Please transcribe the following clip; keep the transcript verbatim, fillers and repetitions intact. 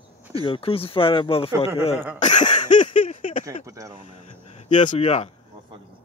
You gonna crucify that motherfucker up. You can't put that on there, man. Yes, we are. Motherfuckers.